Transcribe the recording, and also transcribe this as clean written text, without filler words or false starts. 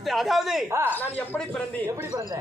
அதாவது நான் எப்படி பிறந்தேன்? எப்படி பிறந்த?